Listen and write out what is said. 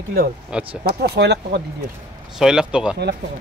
থাকিলে হ'ল। মাত্ৰ 6 লাখ টকা দি দি আছোঁ। 6 লাখ টকা। 6 লাখ টকা।